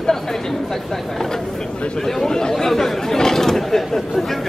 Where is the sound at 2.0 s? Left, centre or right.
Centre.